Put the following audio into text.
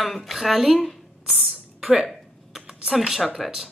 Pralines, some chocolate.